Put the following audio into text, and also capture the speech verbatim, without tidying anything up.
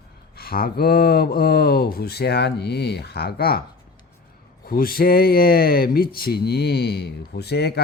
하급어 후세하니 하가 후세에 미치니 후세가.